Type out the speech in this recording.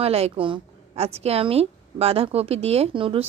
আলাইকুম। আজকে আমি বাঁধাকপি দিয়ে নুডলস।